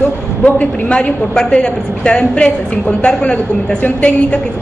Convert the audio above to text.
Bosques primarios por parte de la precipitada empresa, sin contar con la documentación técnica que